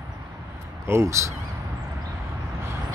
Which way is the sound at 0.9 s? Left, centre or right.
Right.